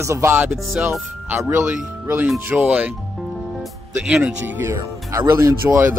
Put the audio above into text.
Is a vibe itself. I really, really enjoy the energy here. I really enjoy